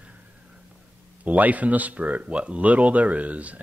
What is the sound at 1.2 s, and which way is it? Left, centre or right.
Speech, right.